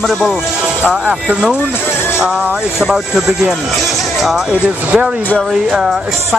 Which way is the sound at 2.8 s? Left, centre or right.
Centre.